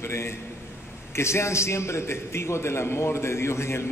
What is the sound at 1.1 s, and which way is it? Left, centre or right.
A man's voice, left.